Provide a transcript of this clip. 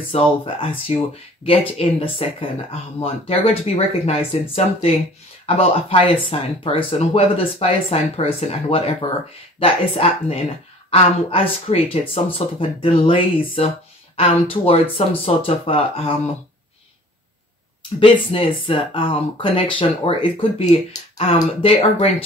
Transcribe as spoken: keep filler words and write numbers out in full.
Resolve as you get in the second uh, month. They're going to be recognized in something about a fire sign person, whoever this fire sign person and whatever that is happening um, has created some sort of a delays um, towards some sort of a um, business uh, um, connection, or it could be um, they are going to.